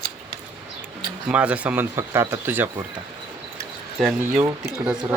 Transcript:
माझा संबंध फक्त आता तुझ्यापुरता. त्यांनी येऊ तिकडंच.